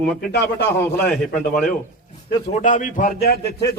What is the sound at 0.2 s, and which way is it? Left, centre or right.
Speech, left.